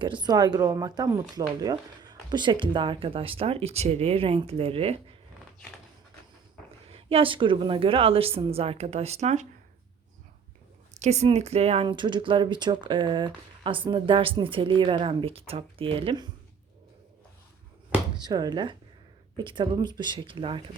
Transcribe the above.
Su aygırı olmaktan mutlu oluyor. Bu şekilde arkadaşlar içeriği, renkleri. Yaş grubuna göre alırsınız arkadaşlar. Kesinlikle yani çocuklara birçok aslında ders niteliği veren bir kitap diyelim. Şöyle bir kitabımız bu şekilde arkadaşlar.